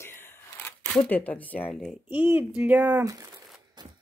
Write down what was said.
Вот это взяли. И для